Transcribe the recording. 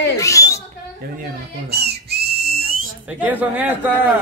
Ya vinieron las cosas. ¿De quién son estas?